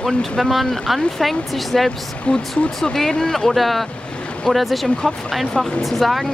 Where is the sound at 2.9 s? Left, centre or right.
Centre.